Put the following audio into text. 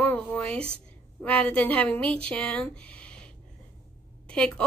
Normal voice rather than having Miichan take